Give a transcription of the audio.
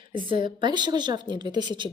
З 1 жовтня.